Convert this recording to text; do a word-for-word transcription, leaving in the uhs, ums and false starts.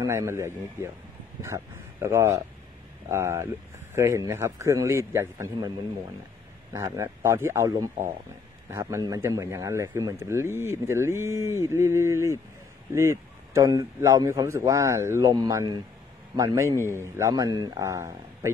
างในมันเหลืออยู่นิดเดียวนะครับ แล้วก็ เคยเห็นไหมครับ เครื่องรีดยาสีฟันที่มันม้วนๆนะครับตอนที่เอาลมออกนะครับมันมันจะเหมือนอย่างนั้นเลยคือมันจะรีดมันจะรีดรีดรีดรีด รีดจนเรามีความรู้สึกว่าลมมัน มันไม่มีแล้วมัน ไป